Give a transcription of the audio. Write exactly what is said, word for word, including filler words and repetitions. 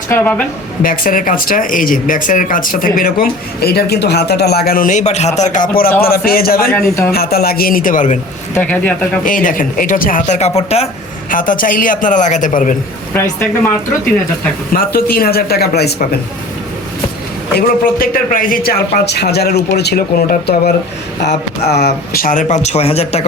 করা পাবেন। ব্যাকসাইডের কাজটা, এই যে ব্যাকসাইডের কাজটা থাকবে এরকম। এইটার কিন্তু হাতাটা লাগানো নেই, বাট হাতার কাপড় আপনারা পেয়ে যাবেন, লাগিয়ে নিতে হবে। হাতা লাগিয়ে নিতে পারবেন। দেখা দিই হাতার কাপড়। এই দেখেন, এটা হচ্ছে হাতার কাপড়টা, হাতা চাইলে আপনারা লাগাতে পারবেন। প্রাইস থাকবে মাত্র তিন হাজার টাকা। মাত্র তিন হাজার টাকা প্রাইস পাবেন। এগুলো প্রত্যেকটার প্রাইসই চার পাঁচ হাজারের উপরে ছিল, কোনোটার তো আবার আহ, আহ, সাড়ে পাঁচ ছয় হাজার টাকা।